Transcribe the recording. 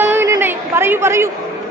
എങ്ങനെയുണ്ടായി? പറയൂ പറയൂ.